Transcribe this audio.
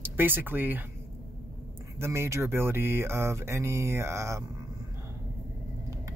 Basically, the major ability of any